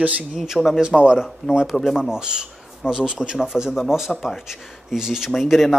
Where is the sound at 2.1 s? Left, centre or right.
Centre.